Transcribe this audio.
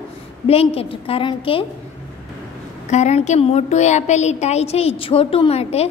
blanket. કારણ કે મોટુએ આપેલી ટાઈ છે એ છોટું માટે.